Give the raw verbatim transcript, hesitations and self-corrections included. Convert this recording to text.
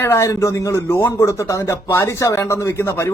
ഏഴായിരം രൂപ നിങ്ങൾ ലോൺ കൊടുത്തിട്ട് അതിന്റെ പലിശ വേണ്ടെന്ന് വെക്കുന്ന പരിപാടി.